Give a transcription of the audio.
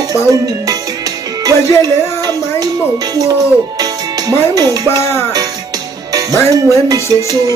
Paulu. Wẹ yele a ma i mọ okuo, ma i mọ gba, ma i mu ẹmi soso.